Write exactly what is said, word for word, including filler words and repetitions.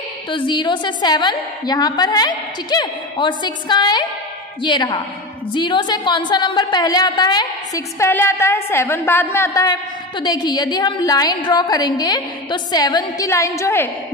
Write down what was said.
तो जीरो से सेवन यहाँ पर है, ठीक है, और सिक्स कहाँ है, ये रहा। जीरो से कौन सा नंबर पहले आता है, सिक्स पहले आता है, सेवन बाद में आता है। तो देखिए यदि हम लाइन ड्रॉ करेंगे तो सेवन की लाइन जो है।